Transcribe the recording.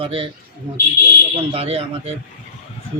নদীর জল যখন বাড়ে আমাদের।